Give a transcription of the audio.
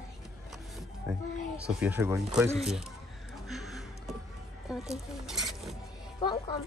Aí, Sofia chegou aqui. Qual é, Sofia? Vamos comprar.